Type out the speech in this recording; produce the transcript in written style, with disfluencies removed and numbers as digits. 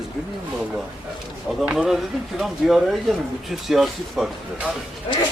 Bilmiyorum vallahi. Adamlara dedim ki lan bir araya gelin bütün siyasi partiler.